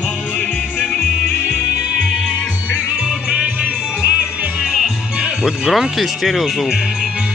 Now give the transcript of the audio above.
Будет громкий стереозвук.